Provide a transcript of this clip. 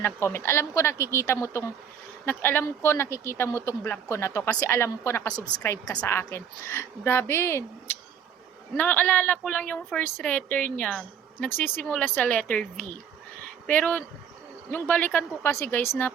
Nag-comment. Alam ko nakikita mo tong vlog ko na to kasi alam ko nakasubscribe ka sa akin. Grabe. Naaalala ko lang yung first letter niya. Nagsisimula sa letter V. Pero yung balikan ko kasi, guys, na.